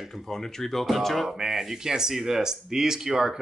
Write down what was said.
Componentry built into it. Oh man, you can't see this. These QR